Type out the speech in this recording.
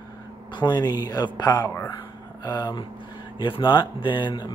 plenty of power. If not, then